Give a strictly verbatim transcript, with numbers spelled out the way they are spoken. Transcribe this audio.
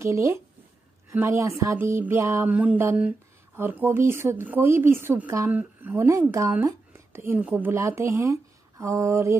के लिए। हमारे यहाँ शादी ब्याह, मुंडन और कोई भी कोई भी शुभ काम हो ना गांव में तो इनको बुलाते हैं। और ये।